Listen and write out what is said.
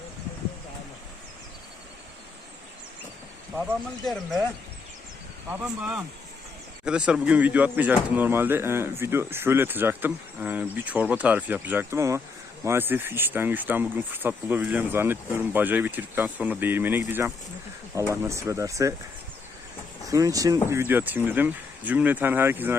Babamın derim be. Babam babam. Arkadaşlar bugün video atmayacaktım normalde. Video şöyle atacaktım. Bir çorba tarifi yapacaktım ama maalesef işten güçten bugün fırsat bulabileceğimi zannetmiyorum. Bacayı bitirdikten sonra değirmene gideceğim. Allah nasip ederse. Şunun için video atayım dedim. Cümleten herkesin